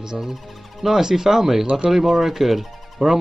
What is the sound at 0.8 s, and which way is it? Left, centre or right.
Speech, centre.